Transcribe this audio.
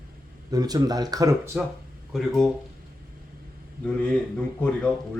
눈이 좀 날카롭죠? 그리고 눈꼬리가